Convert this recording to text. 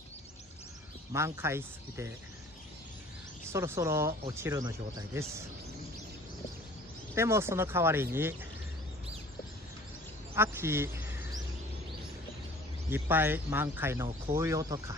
満開すぎてそろそろ落ちるの状態です。でもその代わりに秋いっぱい満開の紅葉とか。